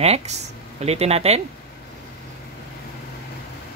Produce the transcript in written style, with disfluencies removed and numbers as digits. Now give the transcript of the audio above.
Next, ulitin natin.